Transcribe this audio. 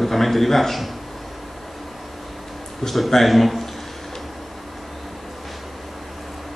Completamente diverso. Questo è il Pelmo.